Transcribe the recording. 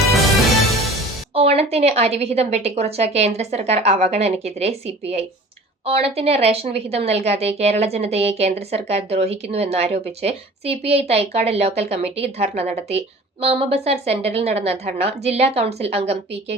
ഓണത്തിന് അരിവിഹിതം വെട്ടിക്കുറച്ച കേന്ദ്ര സർക്കാർ അവഗണനയ്ക്കെതിരെ സിപിഐ. ഓണത്തിന് റേഷൻ വിഹിതം നൽകാതെ കേരള ജനതയെ കേന്ദ്ര സർക്കാർ ദ്രോഹിക്കുന്നുവെന്നാരോപിച്ച് CPI Thycaud local committee ധർണ നടത്തി. മാമബസാർ സെന്ററിൽ നടന്ന ധർണ ജില്ലാ കൗൺസിൽ അംഗം പി.കെ.